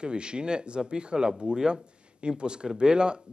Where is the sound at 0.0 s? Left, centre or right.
Right.